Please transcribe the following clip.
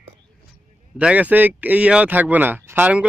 দেখা গেছে ইয়াও থাকবো না, ফার্মগুলো।